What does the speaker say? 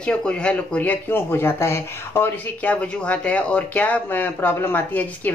को जो है ल्यूकोरिया क्यों हो जाता है और इसकी क्या वजूहात है और क्या प्रॉब्लम आती है जिसकी।